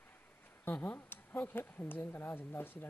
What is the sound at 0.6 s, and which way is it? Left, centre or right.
A man's voice, left.